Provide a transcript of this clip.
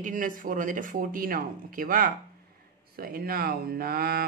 18 minus 4 வந்துட்டு 14 ஆகும். ஓகேவா? ஸோ என்ன ஆகும்னா